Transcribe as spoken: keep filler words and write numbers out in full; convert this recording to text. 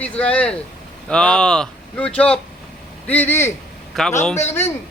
อิสราเอล อ๋อ ลูกชอบดีดี ครับผม Number หนึ่ง.